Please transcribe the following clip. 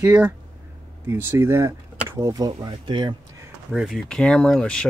Here, you can see that 12 volt right there. Rear view camera. Let's show